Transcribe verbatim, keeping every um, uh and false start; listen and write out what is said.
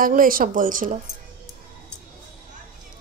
লাগলো, এসব বলছিল।